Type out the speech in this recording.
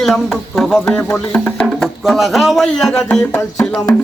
দুঃখ ভাবে বলি, দুধ কলা খাওয়াইয়া গাদি পালছিলাম।